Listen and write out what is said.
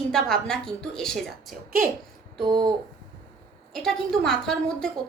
চিন্তা ভাবনা কিন্তু এসে যাচ্ছে। ওকে, তো এটা কিন্তু মাথার মধ্যে।